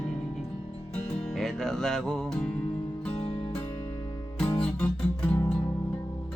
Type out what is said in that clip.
해달라고.